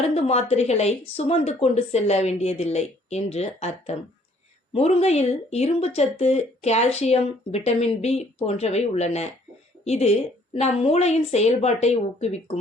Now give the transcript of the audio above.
மருந்து மாத்திரைகளை சுமந்து கொண்டு செல்ல வேண்டியதில்லை என்று அர்த்தம். முருங்கையில் இரும்புச்சத்து, calcium, vitamin B போன்றவை உள்ளன. இது நம் மூளையின் செயல்பாட்டை ஊக்குவிக்கும்.